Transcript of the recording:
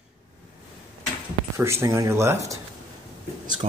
First thing on your left is going